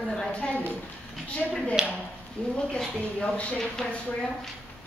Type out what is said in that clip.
That I tell you, Chippendale, you look at the yoke-shaped Crest Rail,